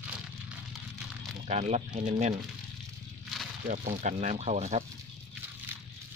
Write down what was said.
ทำการรัดให้แน่นๆ เพื่อป้องกันน้ำเข้านะครับ